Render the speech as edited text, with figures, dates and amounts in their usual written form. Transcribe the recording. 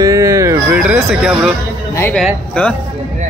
Waitress है क्या bro? नहीं बे। तो?